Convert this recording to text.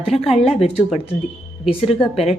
భద్రకాళిలా విరుచుకుపడుతుంది. విసురుగా పెరటి.